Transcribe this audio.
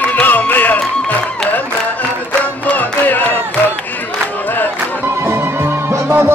Me ye, ev dem e, ev dema me ye, partî û hebûna.